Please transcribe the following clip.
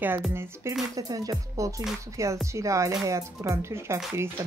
Geldiniz. Bir müddet önce futbolcu Yusuf Yazıcı ile aile hayatı kuran Türk aktrisi.